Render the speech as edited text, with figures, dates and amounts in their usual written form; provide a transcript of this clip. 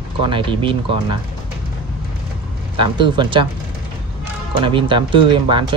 Con này thì pin còn là 84%. Con này pin 84 em bán cho.